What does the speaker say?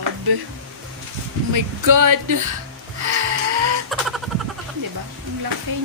Oh my God! Diba? Ang laki.